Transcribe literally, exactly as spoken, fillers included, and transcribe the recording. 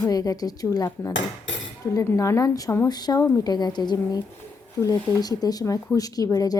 হয়ে গেছে চুল আপনাদের। চুলের নানান সমস্যাও মিটে গেছে, যেমনি চুলেতে এই শীতের সময় খুশকি বেড়ে যায়।